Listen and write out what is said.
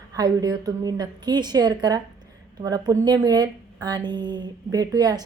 हा व्हिडिओ तुम्ही नक्की शेअर करा, तुम्हाला पुण्य मिळेल. आणि भेटूया.